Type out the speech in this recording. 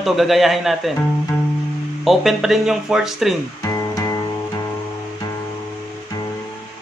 Ito, gagayahin natin. Open pa din yung fourth string.